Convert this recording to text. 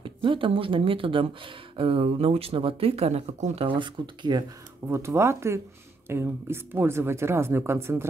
Но это можно методом научного тыка на каком-то лоскутке вот ваты, использовать разную концентрацию.